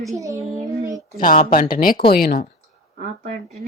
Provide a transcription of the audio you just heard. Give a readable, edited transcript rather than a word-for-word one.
ఆ పంటనే కోయును. ఆ పంటనే.